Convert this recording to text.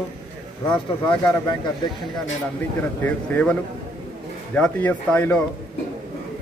రాష్ట్ర సహకార బ్యాంక్ అధ్యక్షునిగా నేను అందించిన సేవలు జాతీయ స్థాయిలో.